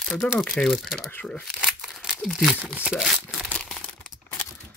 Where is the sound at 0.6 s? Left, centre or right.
Centre.